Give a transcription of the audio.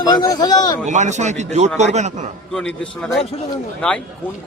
হুমায়ুনের সঙ্গে কি জোট করবেন আপনারা? কোনো নির্দেশনা নাই। কোন।